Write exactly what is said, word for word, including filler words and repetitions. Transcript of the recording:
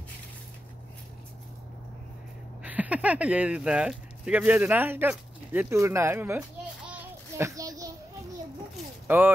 Ye na. Cakap ye tu na, cakap ye tu na, mama. Ye ye ye ye ye. Oh.